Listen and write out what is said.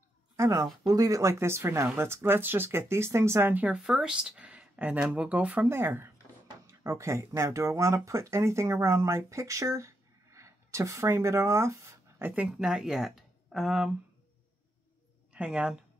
I don't know. We'll leave it like this for now. Let's just get these things on here first, and then we'll go from there. Okay, now do I want to put anything around my picture to frame it off? I think not yet. Hang on.